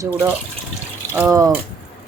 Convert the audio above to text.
जेवढं.